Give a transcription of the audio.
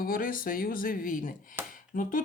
Договори, союзи, війни. Ну тут.